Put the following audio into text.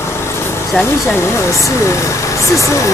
想一想也有45。